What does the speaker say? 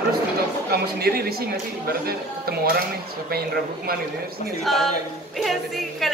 Terus untuk kamu sendiri risih nggak sih? Ibaratnya ketemu orang nih, siapa yang Indra Bruggman gitu, risih nggak sih? Iya sih.